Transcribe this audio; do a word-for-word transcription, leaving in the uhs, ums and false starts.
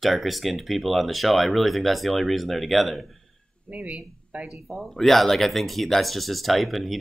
darker skinned people on the show. I really think that's the only reason they're together. Maybe by default. Yeah, like I think he that's just his type, and he.